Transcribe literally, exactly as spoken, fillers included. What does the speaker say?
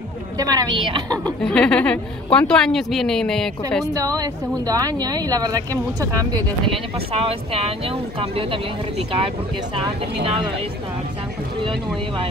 De maravilla. ¿Cuántos años viene en EcoFest? Segundo, es segundo año y la verdad que mucho cambio. Desde el año pasado a este año un cambio también radical porque se ha terminado esta, se han construido nueva.